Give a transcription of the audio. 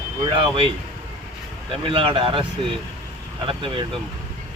விழாவை தமிழ்நாடு அரசு நடத்த வேண்டும்.